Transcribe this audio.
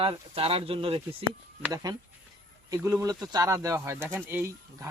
চারার জন্য রেখেছি। দেখেন এগুলো মূলত চারা দেওয়া হয়। দেখেন এই।